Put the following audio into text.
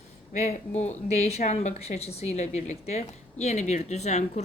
Ve bu değişen bakış açısıyla birlikte yeni bir düzen.